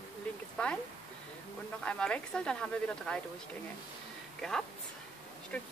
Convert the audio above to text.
Linkes Bein und noch einmal wechseln, dann haben wir wieder drei Durchgänge gehabt. Stützt.